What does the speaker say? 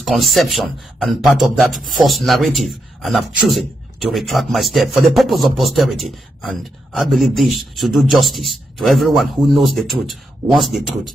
Misconception and part of that false narrative, and I've chosen to retract my step for the purpose of posterity. And I believe this should do justice to everyone who knows the truth, wants the truth.